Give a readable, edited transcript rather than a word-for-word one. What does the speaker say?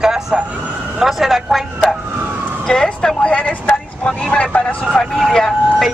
Casa, no se da cuenta que esta mujer está disponible para su familia.